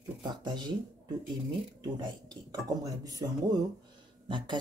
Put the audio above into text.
Topartage, to aime, to like. Concombre ya biso yango oyo na kati.